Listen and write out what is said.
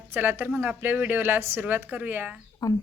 चला तर मग आपल्या व्हिडिओला सुरुवात करूया.